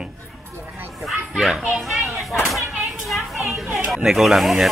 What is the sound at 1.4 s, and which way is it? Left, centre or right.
Speech, centre.